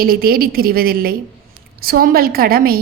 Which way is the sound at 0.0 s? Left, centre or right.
Right.